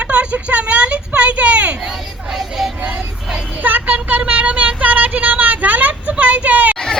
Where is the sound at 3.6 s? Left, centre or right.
Right.